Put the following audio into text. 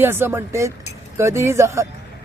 असं म्हणते, कधीही जा.